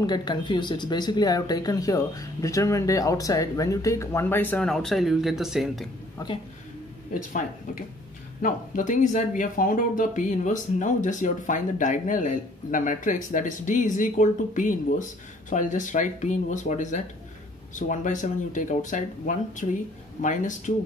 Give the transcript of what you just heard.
Get confused. It's basically I have taken here determinant A outside. When you take 1 by 7 outside, you will get the same thing. Okay, it's fine. Okay, now the thing is that we have found out the P inverse. Now just you have to find the diagonal the matrix, that is D is equal to P inverse. So I'll just write P inverse. What is that? So 1 by 7 you take outside, 1 3 minus 2.